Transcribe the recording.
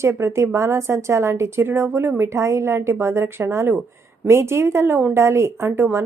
ప్రతి బాణాసంచా లాంటి చిరునవ్వులు, మిఠాయి లాంటి మధుర క్షణాలు మీ జీవితంలో ఉండాలి అంటూ.